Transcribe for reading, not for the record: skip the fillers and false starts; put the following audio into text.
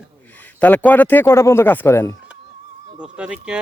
তাহলে কয়টা থেকে কয়টা পর্যন্ত কাজ করেন? 10টা থেকে।